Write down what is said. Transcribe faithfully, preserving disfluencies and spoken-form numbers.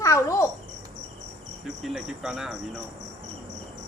ข่าวลูก คลิปกินและคลิปก้าวหน้าพี่น้อง